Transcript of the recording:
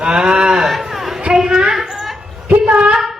ใครคะ พี่เบิร์ด